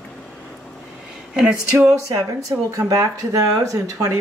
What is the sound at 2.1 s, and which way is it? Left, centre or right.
Speech, right.